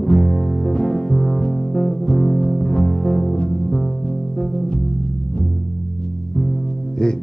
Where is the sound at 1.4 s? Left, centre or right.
Left.